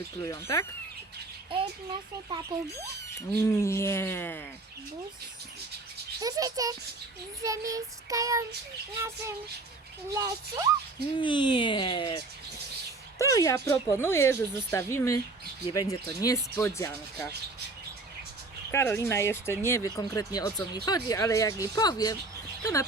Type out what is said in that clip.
Wyklują, tak? Nasze papugi? Nie. To że mieszkają w naszym lesie? Nie. To ja proponuję, że zostawimy, nie będzie to niespodzianka. Karolina jeszcze nie wie konkretnie, o co mi chodzi, ale jak jej powiem, to na